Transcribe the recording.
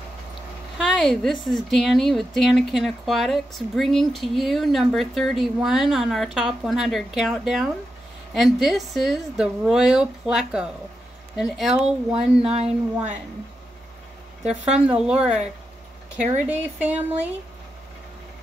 Hi, this is Danny with Daniken Aquatics, bringing to you number 31 on our Top 100 Countdown. And this is the Royal Pleco, an L191. They're from the Loricariidae family.